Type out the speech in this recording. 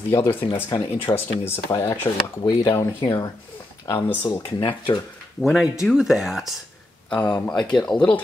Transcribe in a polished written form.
The other thing that's kind of interesting is if I actually look way down here on this little connector, when I do that, I get a little